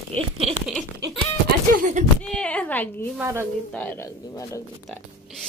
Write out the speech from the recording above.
Acha, ragi ma ragi tai, ragi ma ragi tai.